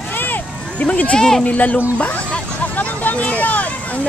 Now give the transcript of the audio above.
Di man gid siguro nila lumba. Dili. Ang